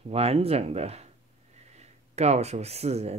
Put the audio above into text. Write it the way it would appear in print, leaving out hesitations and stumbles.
完整的告诉世人。